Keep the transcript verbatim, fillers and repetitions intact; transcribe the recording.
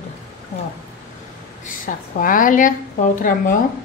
Ó, chacoalha com a outra mão.